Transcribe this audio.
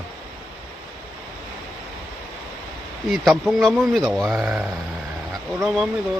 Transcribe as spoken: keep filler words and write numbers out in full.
이 단풍나무입니다. 와, 오라마입니다.